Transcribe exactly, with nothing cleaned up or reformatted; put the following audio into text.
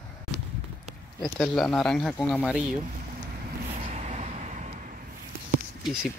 Esta es la naranja con amarillo. Y si